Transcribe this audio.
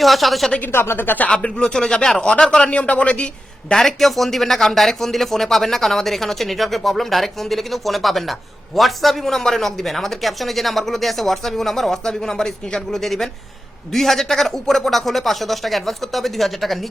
হওয়ার সাথে সাথে কিন্তু আপনাদের কাছে আপডেটগুলো চলে যাবে। আর অর্ডার করার নিয়মটা বলে দিই, ডাইরেক্ট কেউ ফোন দিবেন না, কারণ ডাইরেক্ট ফোন দিলে ফোনে পাবেন না, কারণ আমাদের এখানে হচ্ছে নেটওয়ার্কের problem. Direct phone দিলে কিন্তু ফোনে পাবেন না। হোয়াটসঅ্যাপ ইমো নাম্বারে নক দিবেন। আমাদের ক্যাপশনে যে নাম্বারগুলো দেওয়া আছে WhatsApp imo number, WhatsApp imo নাম্বারে স্ক্রিনশটগুলো দিয়ে দিবেন। 2000 টাকার উপরে প্রোডাক্ট হলে 510 টাকা অ্যাডভান্স করতে হবে, 2000 টাকার নিচে।